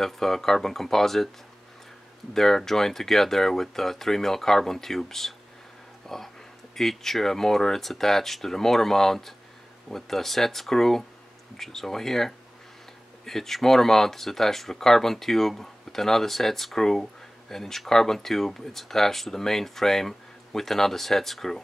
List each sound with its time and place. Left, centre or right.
0.0 s speech: centre
2.3 s speech: centre